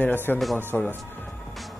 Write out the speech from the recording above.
Generación de consolas.